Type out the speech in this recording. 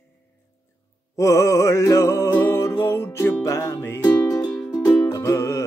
Oh Lord, won't you buy me a